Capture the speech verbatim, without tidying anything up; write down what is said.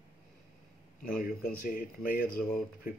Now you can see it measures about fifty.